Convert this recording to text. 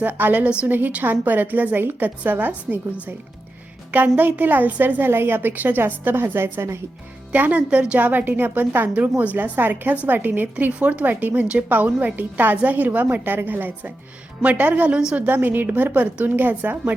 आलं लसूणही छान परतलं जाईल, कच्चा वास निघून जाईल. कांदा इथे लालसर झाला, यापेक्षा जास्त भाजायचा नाही. त्यानंतर ज्या वाटीने आपण तांदूळ मोजला सारख्याच वाटीने 3/4 वाटी म्हणजे पाऊण वाटी ताजा हिरवा मटार घालायचा आहे. मटार घालून सुद्धा मिनिटभर परतून घ्यायचा.